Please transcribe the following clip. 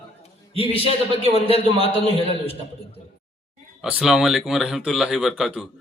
ಈ ವಿಷಯದ ಬಗ್ಗೆ ಒಂದೆರಡು ಮಾತನ್ನು ಹೇಳಲು ಇಷ್ಟಪಡುತ್ತೇನೆ. अस्सलाम वालेकुम रहमतुल्लाहि वबरकातुहू।